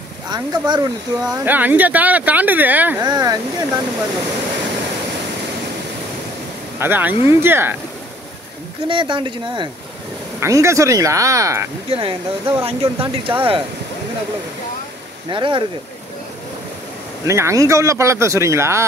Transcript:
அங்க பாரு ஒண்ணு. அங்கே தாண்டுது. அங்கேயும் தாண்டு பாருங்க. அது அங்கே இங்கனே தாண்டுச்சுண்ணே. அங்க சொல்றீங்களா? இங்கே இந்த ஒரு அங்கே ஒன்று தாண்டிடுச்சா? இங்கே நிறையா இருக்கு. நீங்க அங்க உள்ள பள்ளத்தை சொல்றீங்களா?